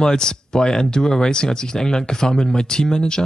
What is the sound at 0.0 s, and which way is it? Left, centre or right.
Speech, centre.